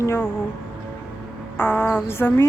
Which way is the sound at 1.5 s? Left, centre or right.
Left.